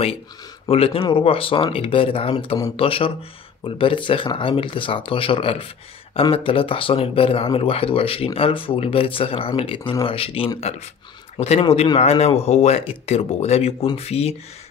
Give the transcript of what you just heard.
والاتنين وربع حصان البارد عامل 18، والبارد ساخن عامل 19,000. أما التلاتة حصان البارد عامل 21,000، والبارد ساخن عامل 22,000. وتاني موديل معانا وهو التربو، وده بيكون فيه.